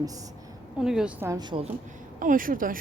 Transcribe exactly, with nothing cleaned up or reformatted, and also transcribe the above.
Onu göstermiş oldum. Ama şuradan.